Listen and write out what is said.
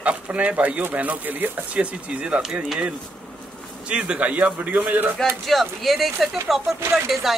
अपने भाइयों बहनों के लिए अच्छी अच्छी चीजें लाते हैं। ये चीज दिखाइए आप वीडियो में जरा। गजब, ये देख सकते हो प्रॉपर पूरा डिजाइन।